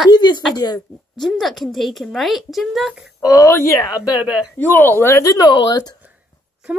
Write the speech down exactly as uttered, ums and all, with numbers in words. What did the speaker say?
Previous video. Jim Duck can take him, right, Jim Duck? Oh yeah, baby. You already know it. Come